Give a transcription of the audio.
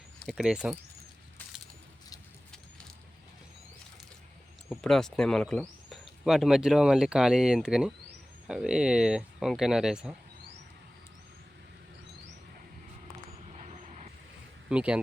ఇక్కడ వేసాం. ఇప్పుడే వస్తున్నాయి మొలకలు. వాటి మధ్యలో మళ్ళీ ఖాళీ ఎందుకని అవి వంకాయ నార వేసాం. మీకు ఎంత.